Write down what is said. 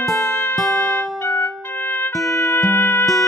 (no speech)